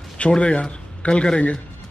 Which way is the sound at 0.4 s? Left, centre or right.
Left.